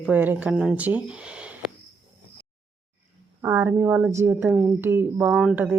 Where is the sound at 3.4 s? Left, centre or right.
Right.